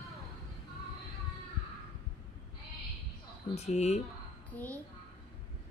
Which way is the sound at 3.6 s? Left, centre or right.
Left.